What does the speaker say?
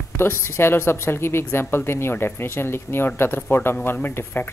तो शेल और सब शेल की भी एग्जांपल देनी और डेफिनेशन लिखनी और Rutherford atomic model में डिफेक्ट।